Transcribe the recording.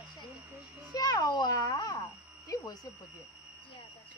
下啊，这我是不的。